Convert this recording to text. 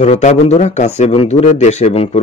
শ্রোতা বন্ধুরা, কাছে এবং দূরে, দেশে এবং।